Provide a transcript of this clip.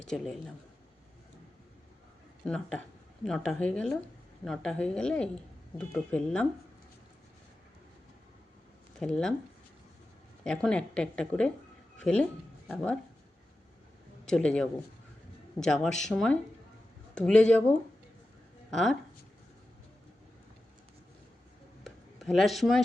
চলে এলাম। নটা হয়ে গেল। নটা হয়ে গেলে এই দুটো ফেললাম, ফেললাম। এখন একটা একটা করে ফেলে আবার চলে যাব। যাওয়ার সময় তুলে যাব আর ফেলার সময়।